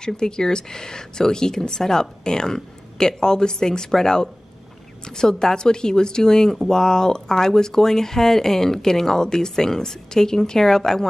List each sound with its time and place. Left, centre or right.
0.0 s a woman's voice: centre